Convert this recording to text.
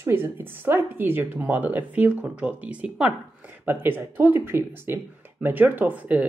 Reason, it's slightly easier to model a field controlled DC motor. But as I told you previously, majority of